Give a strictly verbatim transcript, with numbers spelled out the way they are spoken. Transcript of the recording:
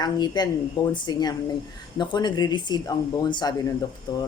Ang ngipin, bones din niya. Naku, nagre-recede ang bones, sabi ng doktor.